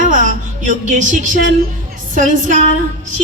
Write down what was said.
योग्य शिक्षण, संस्कार.